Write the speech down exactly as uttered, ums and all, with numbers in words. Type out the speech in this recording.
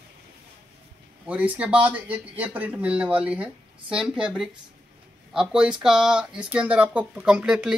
और इसके बाद एक ये प्रिंट मिलने वाली है, सेम फैब्रिक्स आपको इसका, इसके अंदर आपको कम्प्लीटली।